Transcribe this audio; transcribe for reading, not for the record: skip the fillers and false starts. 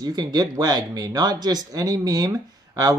You can get Wagmi, not just any meme.